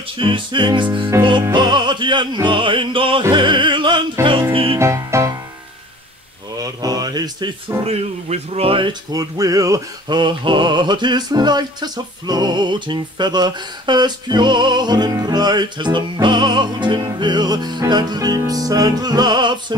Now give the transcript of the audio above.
She sings, for body and mind are hale and healthy. Her eyes they thrill with right goodwill, her heart is light as a floating feather, as pure and bright as the mountain rill that leaps and laughs.